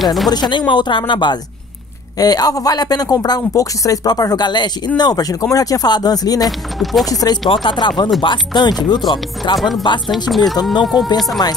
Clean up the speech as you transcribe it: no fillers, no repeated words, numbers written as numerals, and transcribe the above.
Galera, não vou deixar nenhuma outra arma na base. Alfa, vale a pena comprar um Poco X3 Pro para jogar Last? E não, parceiro, como eu já tinha falado antes ali, né? O Poco X3 Pro tá travando bastante, viu, tropa? Travando bastante mesmo, então não compensa mais.